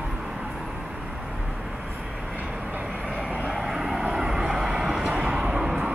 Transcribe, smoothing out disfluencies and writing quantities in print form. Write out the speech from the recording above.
(no speech)